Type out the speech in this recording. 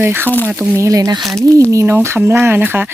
เลยเข้ามาตรงนี้เลยนะคะ นี่มีน้องคำล่านะคะ